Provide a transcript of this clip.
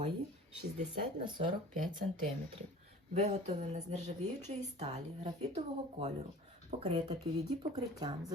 60 на 45 см. Виготовлена з нержавіючої сталі графітового кольору, покрита PVD покриттям.